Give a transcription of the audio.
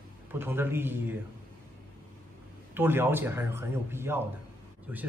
不同的利益，多了解还是很有必要的。有些。